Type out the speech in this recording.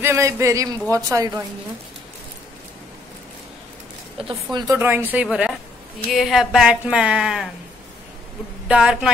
मेरी बहुत सारी ड्राइंग है, तो फुल तो ड्राइंग से ही भरा है। ये है बैटमैन, डार्क।